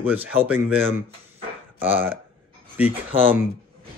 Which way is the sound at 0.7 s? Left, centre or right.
Centre.